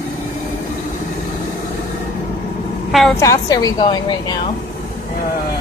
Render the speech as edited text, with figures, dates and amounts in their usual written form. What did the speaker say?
How fast are we going right now?